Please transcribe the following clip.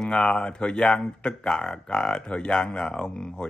Thời gian, tất cả cả thời gian là ông hội.